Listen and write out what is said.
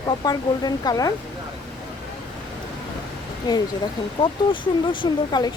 Copper golden colour. এই যে দেখেন কত সুন্দর সুন্দর কালেকশন।